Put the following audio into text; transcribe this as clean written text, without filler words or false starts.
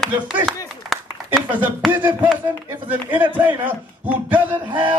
Deficient. If it's a busy person, if it's an entertainer who doesn't have